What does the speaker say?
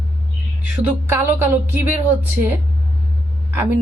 শুধু কালো কালো কি বের হচ্ছে আমি।